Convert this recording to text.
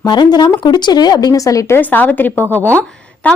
மறந்துடாம குடிச்சிரு அப்படின்னு சொல்லிட்டு சாவித்திரி போகவும்.